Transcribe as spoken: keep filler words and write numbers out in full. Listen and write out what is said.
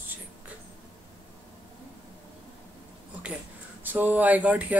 Check. Okay, so I got here.